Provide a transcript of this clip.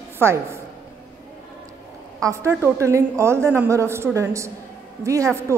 5. After totaling all the number of students, we have to